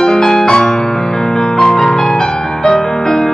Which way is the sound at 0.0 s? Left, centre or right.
Centre.